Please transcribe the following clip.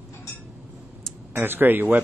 And it's great. Your web.